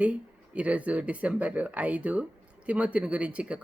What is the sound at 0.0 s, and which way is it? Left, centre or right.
Speech, centre.